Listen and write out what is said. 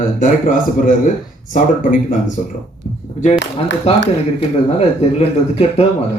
Director ஆசைப்படுறாரு, sort out பண்ணிட்டு நாங்கள் சொல்கிறோம். விஜய், அந்த தாட் எனக்கு இருக்கின்றதுனால அது தெரியலன்றதுக்கு டேர்ம் அதான்.